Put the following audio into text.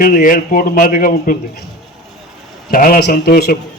Airport మాదిరిగా ఉంటుంది. చాలా సంతోషం.